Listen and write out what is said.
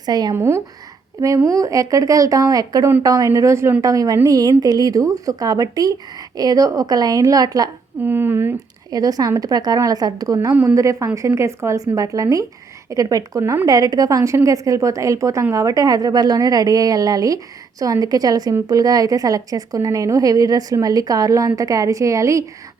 అయ్యాము. మేము ఎక్కడికి వెళ్తాం, ఎక్కడ ఉంటాం, ఎన్ని రోజులు ఉంటాం ఇవన్నీ ఏం తెలీదు. సో కాబట్టి ఏదో ఒక లైన్లో అట్లా ఏదో సామెత ప్రకారం అలా సర్దుకున్నాం. ముందు రేపు ఫంక్షన్కి వేసుకోవాల్సిన బట్టలన్నీ ఇక్కడ పెట్టుకున్నాం. డైరెక్ట్గా ఫంక్షన్కి వెళ్ళిపోతాం కాబట్టి హైదరాబాద్లోనే రెడీ అయ్యి వెళ్ళాలి. సో అందుకే చాలా సింపుల్గా అయితే సెలెక్ట్ చేసుకున్నాను నేను. హెవీ డ్రెస్సులు మళ్ళీ కారులో అంతా క్యారీ చేయాలి.